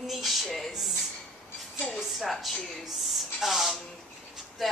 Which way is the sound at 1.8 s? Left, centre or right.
Centre.